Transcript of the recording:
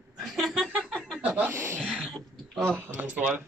Två.